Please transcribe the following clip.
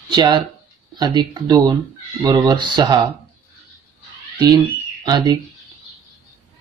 4 अधिक 2 बरोबर 6, 3 अधिक.